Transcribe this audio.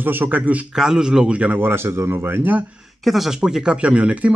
Δώσω κάποιους καλούς λόγους για να αγοράσετε το Nova 9 και θα σας πω και κάποια μειονεκτήματα.